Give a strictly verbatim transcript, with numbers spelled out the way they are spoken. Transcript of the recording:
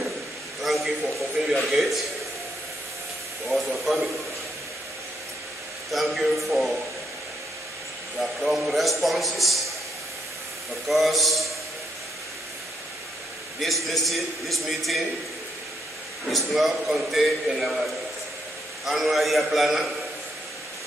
Thank you for opening your gate for us to coming. Thank you for your prompt responses, because this meeting, this meeting is not contained in our annual year planner.